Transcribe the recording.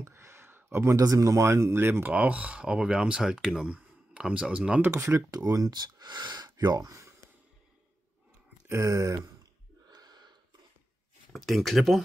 Ob man das im normalen Leben braucht, aber wir haben es halt genommen. Haben es auseinandergepflückt und ja. Den Clipper.